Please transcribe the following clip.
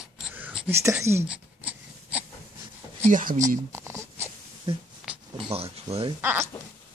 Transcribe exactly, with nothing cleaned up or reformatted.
مستحيل يا حبيبي. ارفعك شوي.